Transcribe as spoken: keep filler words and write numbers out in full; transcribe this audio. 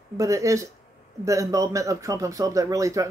But it is the involvement of Trump himself that really threatens.